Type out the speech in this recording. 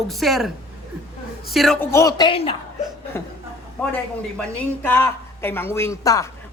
Sir. Siro kog oten. Mo dahil kung di maningka kay mangwingta.